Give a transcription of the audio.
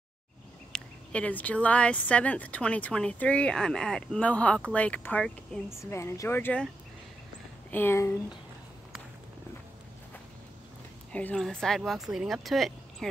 It is July 7th, 2023. I'm at Mohawk Lake Park in Savannah, Georgia. And here's one of the sidewalks leading up to it.